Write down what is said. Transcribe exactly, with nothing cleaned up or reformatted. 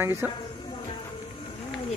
କିସ?